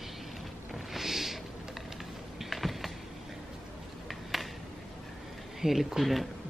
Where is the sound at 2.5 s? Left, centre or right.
Centre.